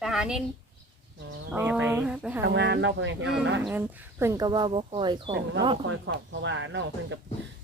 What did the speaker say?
ไปหาเงิน อ๋อ แม่ไป ไปหา ทำงานเนาะพ่อแม่พี่น้องเนาะ หาเงินเพิ่นก็ว่าบ่ค่อยของ เพิ่นว่า เนาะ บ่ค่อยขอบเพราะว่าน้องเพิ่นกับ